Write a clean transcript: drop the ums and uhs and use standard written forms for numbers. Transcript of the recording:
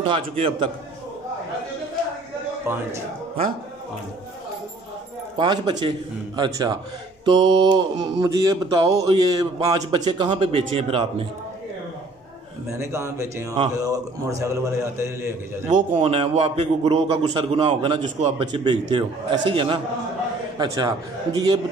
उठा चुके हैं अब तक? पाँच। हाँ? पाँच। पांच बच्चे। अच्छा, तो मुझे ये बताओ, ये पांच बच्चे कहाँ पे बेचे हैं फिर आपने? मैंने कहाँ बेचे हैं? हाँ। मोटरसाइकिल वाले आते हैं, लेके जाते। वो कौन है? वो आपके गिरोह का कोई सरगना होगा ना, जिसको आप बच्चे बेचते हो, ऐसे ही है ना? अच्छा, मुझे ये।